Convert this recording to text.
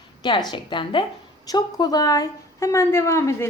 Gerçekten de çok kolay. Hemen devam edelim.